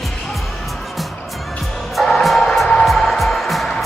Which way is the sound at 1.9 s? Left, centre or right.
Centre.